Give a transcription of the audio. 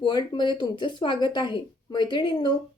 वर्ल्डमध्ये तुमचं स्वागत आहे. मैत्रिणींनो.